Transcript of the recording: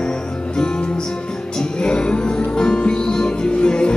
Things to you.